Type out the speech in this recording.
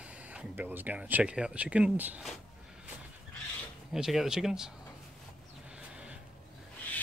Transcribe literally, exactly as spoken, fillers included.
I think Bella's going to check out the chickens. You gonna check out the chickens?